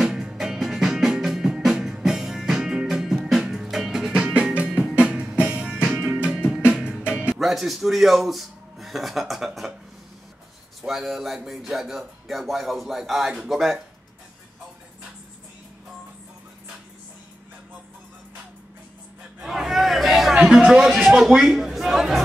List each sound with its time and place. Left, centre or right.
0.0 s music: centre
7.3 s speech: centre
10.8 s speech: centre
19.4 s a sound: centre
20.4 s a man's voice: centre